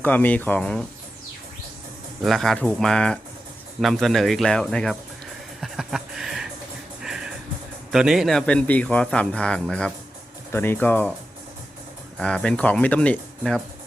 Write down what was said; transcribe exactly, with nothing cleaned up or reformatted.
ก็มีของ ราคาถูกมานำเสนออีกแล้วนะครับ ตัวนี้นะเป็นปีคอสามทางนะครับ ตัวนี้ก็ อ่าเป็นของมีตำหนินะครับ